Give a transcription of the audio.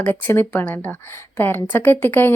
പകച്ച് നിൽപ്പാണ് കേട്ടോ. പേരൻസൊക്കെ എത്തിക്കഴിഞ്ഞാൽ.